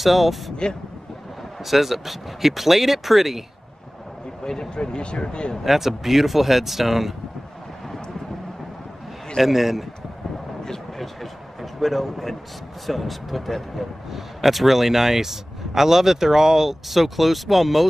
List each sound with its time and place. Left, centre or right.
0.0 s speech: centre
0.6 s speech: left
1.6 s speech: centre
4.5 s speech: centre
5.6 s speech: centre
9.4 s a man's voice: centre
10.6 s a sound: centre
11.6 s a man's voice: centre